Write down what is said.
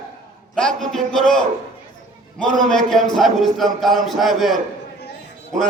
রাজনৈতিক গুরু মরহুম AKM Saiful Islam Kalam সাহেবের ওনার।